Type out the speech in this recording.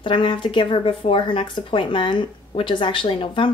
that I'm gonna have to give her before her next appointment, which is actually November.